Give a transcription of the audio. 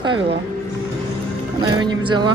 Оставила. Она его не взяла.